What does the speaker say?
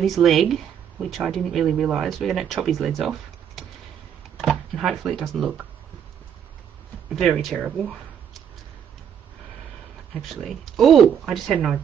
His leg, which I didn't really realise. We're going to chop his legs off, and hopefully it doesn't look very terrible. Actually, oh, I just had an